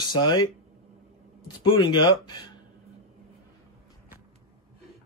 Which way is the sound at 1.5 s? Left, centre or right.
Centre.